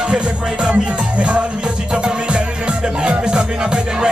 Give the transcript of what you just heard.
Left right away. Me always it up for me girl them. Me stamina for them.